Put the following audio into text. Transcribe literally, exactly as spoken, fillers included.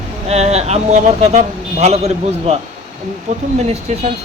আহ, আম্মু আমার কথা ভালো করে বুঝবা। প্রথম মেনস্ট্রুয়েশন।